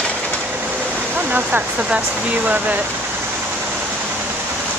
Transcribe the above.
I don't know if that's the best view of it.